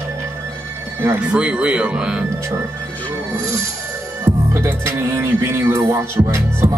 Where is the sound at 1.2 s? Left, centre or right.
Centre.